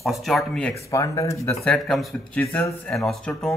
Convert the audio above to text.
Osteotomy expander. The set comes with chisels and osteotome.